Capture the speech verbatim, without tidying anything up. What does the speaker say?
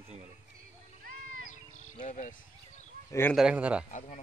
এখানে দাঁড়া, এখানে দাঁড়া।